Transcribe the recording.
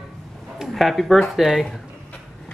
Happy birthday.